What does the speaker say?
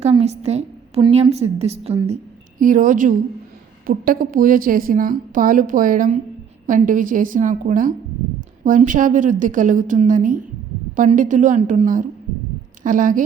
ఇస్తే పుణ్యం సిద్ధిస్తుంది. ఈరోజు పుట్టకు పూజ చేసిన, పాలు పోయడం వంటివి చేసినా కూడా వంశాభివృద్ధి కలుగుతుందని పండితులు అంటున్నారు. అలాగే.